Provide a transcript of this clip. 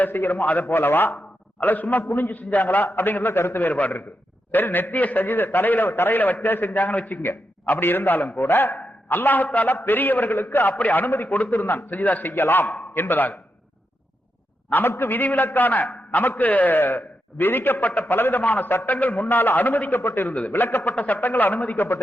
செய்யறோமோ அதை போலவா, அல்லது சும்மா குனிஞ்சு செஞ்சாங்களா அப்படிங்கறதுல கருத்து வேறுபாடு இருக்கு. சரி, நெத்திய சஜித தரையில வச்சா செஞ்சாங்கன்னு வச்சுக்கோங்க. அப்படி இருந்தாலும் கூட அல்லாஹ் பெரியவர்களுக்கு அப்படி அனுமதி கொடுத்திருந்தான், சஜிதா செய்யலாம் என்பதாக. நமக்கு விதிவிலக்கான, நமக்கு விதிக்கப்பட்ட பலவிதமான சட்டங்கள் முன்னால அனுமதிக்கப்பட்டு இருந்தது, விலக்கப்பட்ட சட்டங்கள் அனுமதிக்கப்பட்டு.